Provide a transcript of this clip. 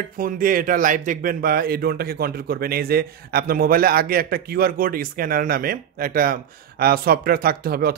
Phone দিয়ে এটা live দেখবেন বা এই ড্রোনটাকে কন্ট্রোল করবেন। এই যে আপনার মোবাইলে আগে একটা QR code scanner নামে একটা সফটওয়্যার থাকতে হবে।